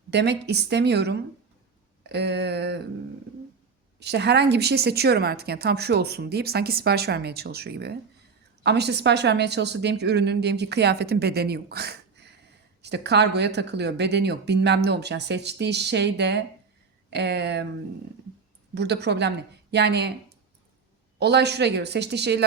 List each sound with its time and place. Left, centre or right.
0.1 s a woman's voice: right
4.0 s a woman's voice: right
18.7 s a woman's voice: right
21.2 s a woman's voice: right